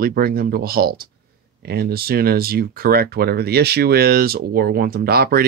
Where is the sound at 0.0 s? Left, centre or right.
Right.